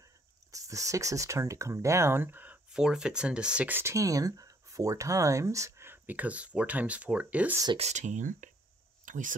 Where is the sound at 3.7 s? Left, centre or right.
Right; by 7.6 s centre.